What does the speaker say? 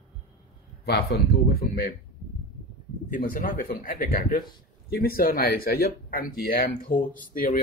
và phần thu với phần mềm. Thì mình sẽ nói về phần SD card trước. Chiếc mixer này sẽ giúp anh chị em thu stereo.